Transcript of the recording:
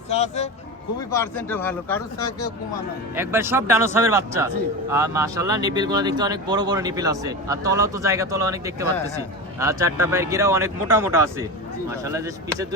আছে, খুবই পার্সেন্টে ভালো, কারোর সাথে কেউ কমা নাই। একবার সব ডানো সাহেবের বাচ্চা। জি। আর মাশাআল্লাহ নিপিল গুলো দেখতে অনেক বড় বড় নিপিল আছে, আর তলাও তো জায়গা তলা অনেক দেখতে পাচ্ছি। আর চারটা পায়ের গিরাও অনেক মোটা মোটা আছে মাশাআল্লাহ। যে পিছের।